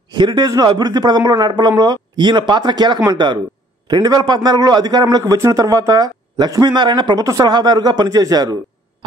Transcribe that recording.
హెరిటేజ్ను అభివృద్ధి పథంలో నడపడంలో ఈయన పాత్ర కీలకమంటారు. 2014లో అధికారంలోకి వచ్చిన తర్వాత లక్ష్మీనారాయణ ప్రభుత్వ సలహాదారుగా పనిచేశారు.